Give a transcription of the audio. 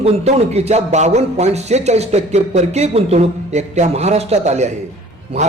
गुंतवणुकीच्या 52.46% परकीय गुंतवणूक एकट्या महाराष्ट्रात आली आहे.